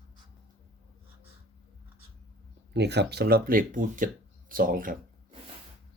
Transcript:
นี่ครับสำหรับเลขปู72ครับ